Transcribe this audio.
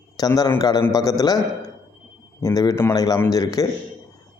சந்திரன் garden பக்கத்தில் இந்த வீட்டு மனைகள் அமைஞ்சிருக்கு.